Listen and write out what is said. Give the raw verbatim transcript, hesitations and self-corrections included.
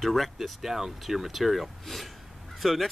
Direct this down to your material. So next